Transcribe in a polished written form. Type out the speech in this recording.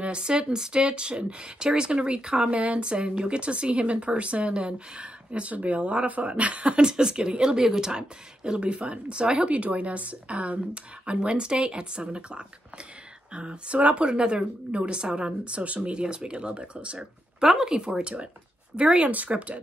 to sit and stitch, and Terry's going to read comments, and you'll get to see him in person, and it should be a lot of fun. I'm just kidding. It'll be a good time. It'll be fun. So I hope you join us on Wednesday at 7 o'clock. So I'll put another notice out on social media as we get a little bit closer. But I'm looking forward to it. Very unscripted.